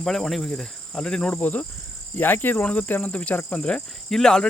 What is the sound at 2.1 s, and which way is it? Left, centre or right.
Speech, left.